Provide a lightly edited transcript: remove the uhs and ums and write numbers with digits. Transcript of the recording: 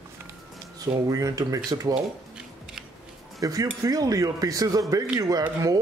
So we're going to mix it well. If you feel your pieces are big, you add more.